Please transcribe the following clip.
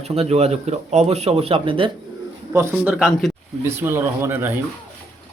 সঙ্গে যোগাযোগ করে অবশ্যই অবশ্যই আপনাদের পছন্দের কাঙ্ক্ষিত। বিসমিল্লাহির রহমানির রাহিম।